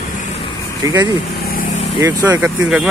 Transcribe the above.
ठीक है जी, 131 गज में।